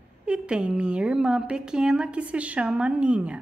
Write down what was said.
E tem minha irmã pequena que se chama Aninha.